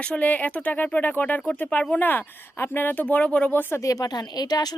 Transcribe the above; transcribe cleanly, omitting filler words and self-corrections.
আসলে এত টাকার প্রোডাক্ট অর্ডার করতে পারবো না, আপনারা তো বড় বড় বস্তা দিয়ে পাঠান। এটা আসলে।